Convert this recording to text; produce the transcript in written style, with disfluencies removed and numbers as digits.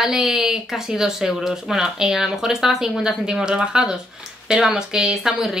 Vale casi 2 euros. Bueno, a lo mejor estaba 50 céntimos rebajados, pero vamos, que está muy rico.